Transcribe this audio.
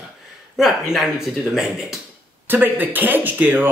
Right, we now need to do the main bit. To make the kedge gear